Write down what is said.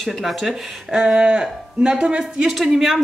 Rozświetlaczy. Natomiast jeszcze nie miałam